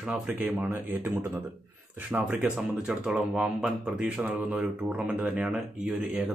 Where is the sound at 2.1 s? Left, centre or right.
Right.